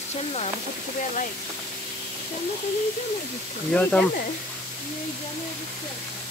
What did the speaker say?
Ciemno, ja muszę potrzebuję light. Ciemno to nie idziemy. Ja tam. Idziemy. Nie idziemy, jak jest ciemno.